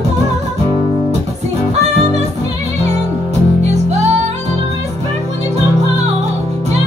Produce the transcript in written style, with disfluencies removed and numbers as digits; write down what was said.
See, all I'm asking is for a little respect when you come home.